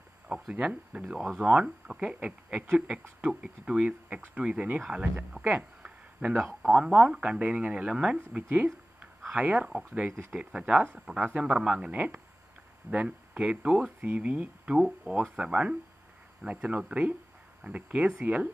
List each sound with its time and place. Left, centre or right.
0.3 s speech: centre
1.4 s speech: centre
5.6 s a sound: centre
6.4 s speech: centre
8.5 s a sound: right
9.4 s speech: centre
9.7 s speech: centre
11.4 s speech: centre